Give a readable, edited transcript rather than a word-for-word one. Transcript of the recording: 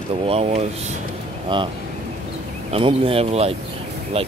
The Wawas. I'm hoping to have like